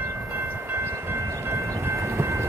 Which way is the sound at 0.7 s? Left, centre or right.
Right.